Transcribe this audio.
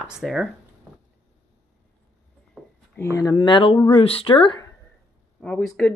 There. And a metal rooster. Always good.